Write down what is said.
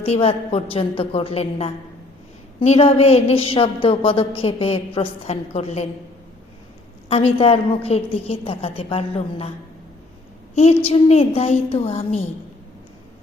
প্রতিবাদ পর্যন্ত করলেন না। নীরবে নিঃশব্দ পদক্ষেপে প্রস্থান করলেন। আমি তার মুখের দিকে তাকাতে পারলুম না। এর জন্যে দায়ী তো আমি।